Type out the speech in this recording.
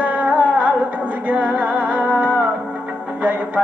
Qizga.